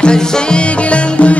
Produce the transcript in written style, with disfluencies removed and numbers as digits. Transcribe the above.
Hajji.